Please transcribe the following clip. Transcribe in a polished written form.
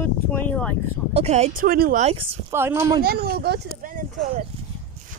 20 likes on it. Okay, 20 likes. Fine, I'm And then we'll go to the abandoned toilet.